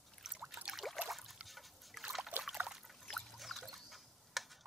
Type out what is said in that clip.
(no speech)